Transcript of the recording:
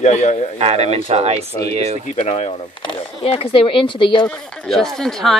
Add him into ICU. Just to keep an eye on him. Yeah, because they were into the yolk. Yeah. Just in time.